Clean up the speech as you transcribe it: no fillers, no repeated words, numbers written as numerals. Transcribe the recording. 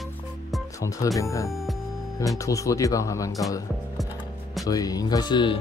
从侧边看，这边突出的地方还蛮高的，所以应该是。